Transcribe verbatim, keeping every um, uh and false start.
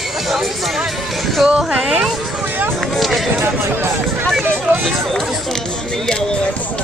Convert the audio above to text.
Cool, hey?